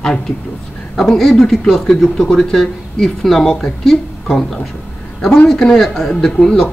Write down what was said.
আরেকটি ক্লজ, এবং এই দুটি ক্লজকে যুক্ত করেছে ইফ নামক একটি কনজাংশন। এবং এখানে দেখুন, লক্ষ্য।